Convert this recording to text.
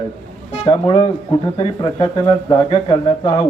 त्यामुळं कुठंतरी प्रशासनाला जागा करण्याचा हा.